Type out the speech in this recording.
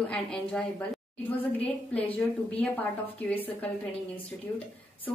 And enjoyable. It was a great pleasure to be a part of QACircle Training Institute. So